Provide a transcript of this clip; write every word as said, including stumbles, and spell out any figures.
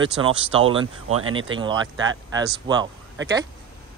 Written off, stolen or anything like that as well. Okay.